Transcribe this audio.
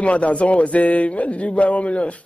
Out and someone was saying, "Where did you buy 1 million?"